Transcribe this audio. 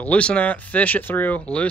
Loosen that, fish it through,